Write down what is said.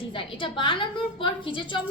Design. এটা বানানোর পর কি যে।